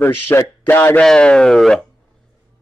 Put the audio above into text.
For Chicago.